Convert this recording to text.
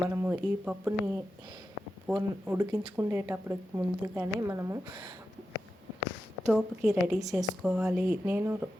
మనము ఈ పప్పుని ఉడికించుకునేటప్పుడు ముందుగానే మనము తోపుకి రెడీ చేసుకోవాలి. నేను.